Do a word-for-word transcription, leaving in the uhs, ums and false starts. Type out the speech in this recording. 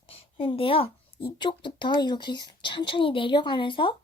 이쪽부터 이렇게 천천히 내려가면서.